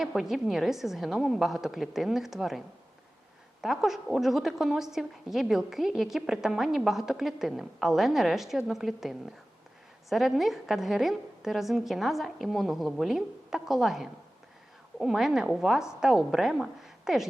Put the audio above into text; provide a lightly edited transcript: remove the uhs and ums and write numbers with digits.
Подібні риси з геномом багатоклітинних тварин. Також у джгутиконосців є білки, які притаманні багатоклітинним, але не решті одноклітинних. Серед них кадгерин, тирозинкіназа, імуноглобулін та колаген. У мене, у вас та у Брема теж.